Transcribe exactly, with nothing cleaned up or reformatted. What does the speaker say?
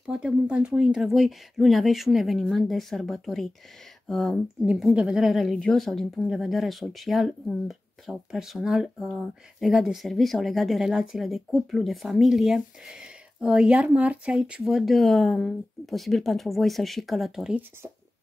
Poate pentru unii dintre voi luni aveți și un eveniment de sărbătorit, din punct de vedere religios sau din punct de vedere social sau personal, legat de serviciu sau legat de relațiile de cuplu, de familie. Iar marți aici văd posibil pentru voi să și călătoriți.